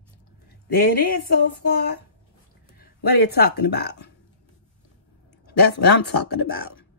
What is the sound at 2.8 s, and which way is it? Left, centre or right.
Speech, left.